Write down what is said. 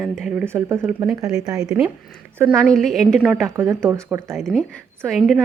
ಅಂತ ಹೇಳ್ಬಿಟ್ಟು ಸ್ವಲ್ಪ ಸ್ವಲ್ಪನೇ ಕಲಿತಾ ಇದ್ದೀನಿ. ಸೊ ನಾನಿಲ್ಲಿ ಎಂಡ್ not ಹಾಕೋದನ್ನು ತೋರಿಸ್ಕೊಡ್ತಾ ಇದ್ದೀನಿ. So end.